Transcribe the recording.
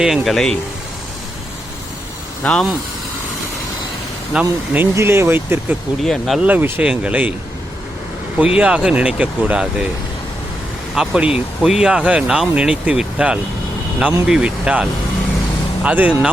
விஷயங்களை நாம் நம் நெஞ்சிலே வைத்திருக்கக்கூடிய நல்ல விஷயங்களை பொய்யாக நினைக்கக்கூடாது. அப்படி பொய்யாக நாம் நினைத்துவிட்டால், நம்பிவிட்டால் அது நம்.